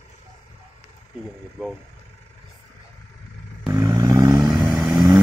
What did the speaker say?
You're gonna get rolled.